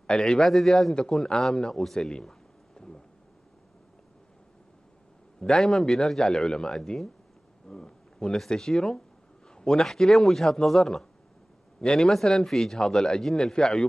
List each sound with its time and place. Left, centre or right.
0.0 s a man's voice: centre
0.5 s a man's voice: centre
5.4 s a man's voice: centre
7.6 s a sound: centre
8.4 s a man's voice: centre